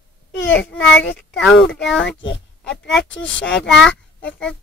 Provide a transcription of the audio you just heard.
E esse nariz tão grande é pra te cheirar essas.